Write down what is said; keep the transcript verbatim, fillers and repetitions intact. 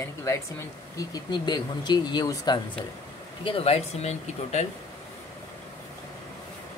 यानी कि white cement की कितनी बैग होनी चाहिए, ये उसका आंसर है। ठीक है, तो वाइट सीमेंट की टोटल।